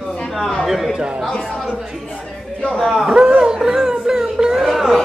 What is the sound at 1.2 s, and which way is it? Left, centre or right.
Speech, centre.